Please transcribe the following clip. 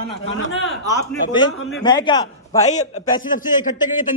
खाना आपने बोला, हमने मैं क्या भाई पैसे सबसे इकट्ठे करके।